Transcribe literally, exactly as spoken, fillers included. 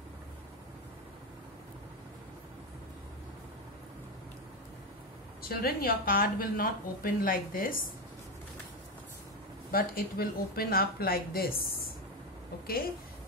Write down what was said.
Children, your card will not open like this, but it will open up like this. Okay.